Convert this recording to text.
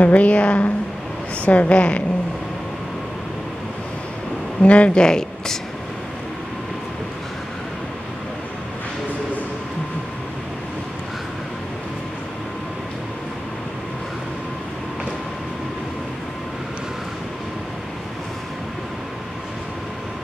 Maria Servang. No date.